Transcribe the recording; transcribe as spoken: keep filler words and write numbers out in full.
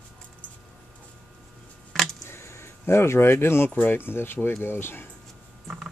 That was right. It didn't look right, but that's the way it goes.